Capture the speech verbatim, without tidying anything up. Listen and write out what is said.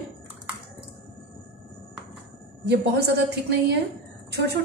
ये बहुत ज़्यादा थिक नहीं है, छोटे छोटे।